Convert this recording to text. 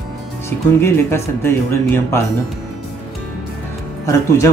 शिकून गेले का सध्या एवढं नियम पाळणं? अरे तुझ्या.